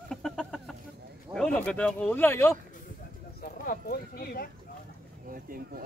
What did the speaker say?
Ayun, ang ganda ng kulay, oh. Sarap, oh, itim. Mga tempo.